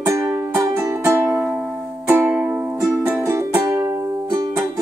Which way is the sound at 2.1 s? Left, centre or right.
Right.